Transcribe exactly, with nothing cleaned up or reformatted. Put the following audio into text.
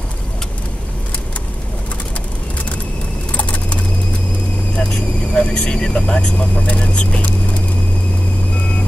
Attention, you have exceeded the maximum permitted speed.